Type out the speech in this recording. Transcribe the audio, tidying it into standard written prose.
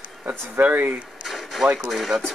That's very likely that's